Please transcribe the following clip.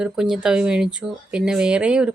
ഒരു കുഞ്ഞു തവി മേടിച്ചു. പിന്നെ വേറെ ഒരു.